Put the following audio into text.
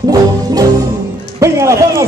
Venga la palma.